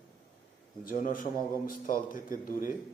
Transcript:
জনসমাগম স্থল থেকে দূরে।